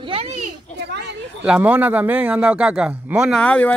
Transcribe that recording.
La mona también anda caca. Mona, Abby, va.